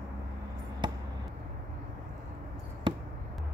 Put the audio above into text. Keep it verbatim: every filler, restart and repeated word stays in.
(no speech)